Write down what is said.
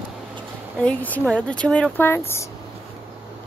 And then you can see my other tomato plants.